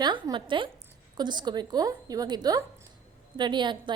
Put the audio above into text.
ಮತ್ತೆ ಕುದಿಸ್ಕೋಬೇಕು. ಇವಾಗ ಇದು ರೆಡಿ ಆಗ್ತಾ.